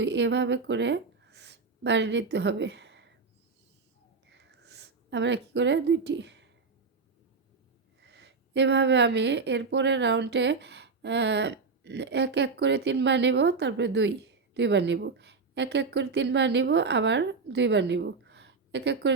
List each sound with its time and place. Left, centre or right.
0.0 s speech: right
4.3 s a sound: right
8.0 s speech: right